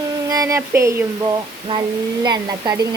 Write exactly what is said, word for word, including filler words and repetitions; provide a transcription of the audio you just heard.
ഇങ്ങനെ പെയ്യുമ്പോൾ നല്ല എണ്ണക്കടി.